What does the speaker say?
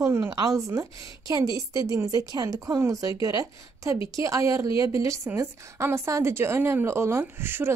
Kolunun ağzını kendi istediğinize, kendi kolunuza göre tabii ki ayarlayabilirsiniz. Ama sadece önemli olan şurası.